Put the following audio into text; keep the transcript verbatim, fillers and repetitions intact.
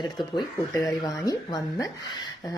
അടുത്ത് പോയി കൂട്ടുകറി വാങ്ങി വന്ന്.